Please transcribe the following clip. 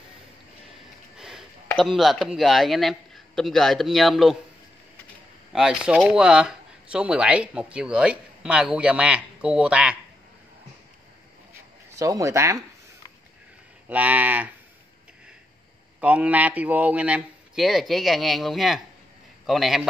Tum là tum gời nha anh em, tum gời tum nhôm luôn. Rồi số 17 1,5 triệu Maruyama Kubota. Số 18 là con Nativo nha anh em, chế là chế ga ngang luôn ha. Con này 23.